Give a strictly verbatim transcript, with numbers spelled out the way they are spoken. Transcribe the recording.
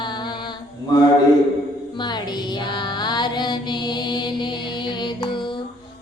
మడి మడియారనే లేదు.